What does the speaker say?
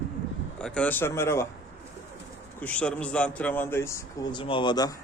Arkadaşlar merhaba. Kuşlarımızla antrenmandayız. Kıvılcım havada.